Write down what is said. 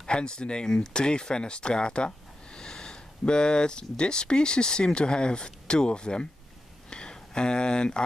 Hence the name Trifenestrata. But this species seemed to have two of them, and